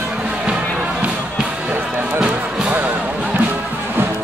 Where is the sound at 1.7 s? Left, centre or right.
Centre.